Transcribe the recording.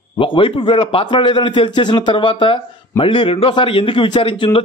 ఒకవైపు వీళ్ల పాత్ర లేదని తేల్చేసిన తర్వాత మళ్లీ రెండోసారి ఎందుకు విచారించిందో.